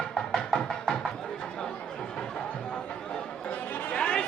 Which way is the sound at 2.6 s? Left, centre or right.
Left.